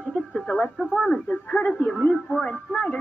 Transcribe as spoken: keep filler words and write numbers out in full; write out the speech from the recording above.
Tickets to select performances, courtesy of News four and Snyder.